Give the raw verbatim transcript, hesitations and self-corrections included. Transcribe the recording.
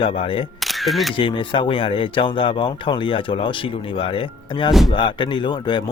ကြပါတယ်။တစ်နေ့တစ်ချိန်ပဲစားခွင့်ရတဲ့ကျောင်းသားပေါင်းတစ်ထောင့်လေးရာကျော်လောက်ရှိလို့နေပါတယ်။အများစုကတစ်နေ့လုံးအတွက်။